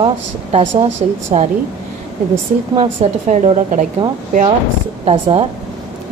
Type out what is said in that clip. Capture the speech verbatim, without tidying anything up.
Tussar silk saree. இது silk mark சர்டிஃபைடோட கிடைக்கும். Pure tussar.